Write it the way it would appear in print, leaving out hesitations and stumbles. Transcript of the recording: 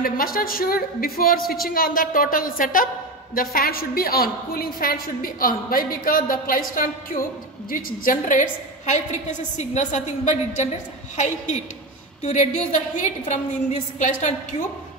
And must and should, before switching on the total setup, the fan should be on, cooling fan should be on. Why? Because the Klystron tube which generates high frequency signals, nothing but it generates high heat. To reduce the heat from in this Klystron tube,